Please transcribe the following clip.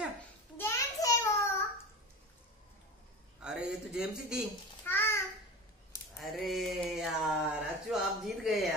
James है वो। अरे ये तो जेम्स ही थी। हाँ। अरे यार अच्छू, आप जीत गए।